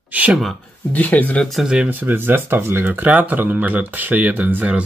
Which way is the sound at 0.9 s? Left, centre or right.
Left.